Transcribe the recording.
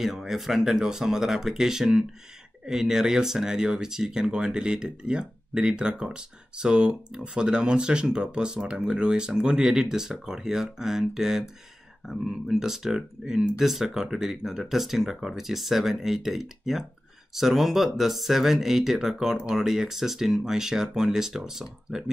A front end or some other application in a real scenario, which you can go and delete it. Yeah, delete the records. So for the demonstration purpose, what I'm going to do is I'm going to edit this record here, and I'm interested in this record to delete now, the testing record, which is 788. Yeah. So remember, the 788 record already exists in my SharePoint list also. Let me